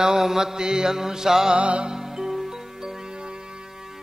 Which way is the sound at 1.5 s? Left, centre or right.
Right.